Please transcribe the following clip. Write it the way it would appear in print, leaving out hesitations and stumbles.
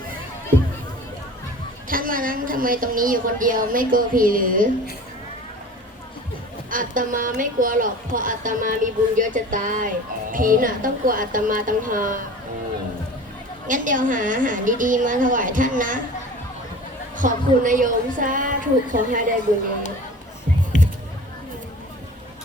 ท่านมานั่งทำไมตรงนี้อยู่คนเดียวไม่กลัวผีหรือ อาตมาไม่กลัวหรอกเพราะอาตมามีบุญเยอะจะตาย ผีน่ะต้องกลัวอาตมาต่างหาก งั้นเดี๋ยวหาอาหารดีๆมาถวายท่านนะ ขอบคุณนะโยมสาธุขอให้ได้บุญเยอะ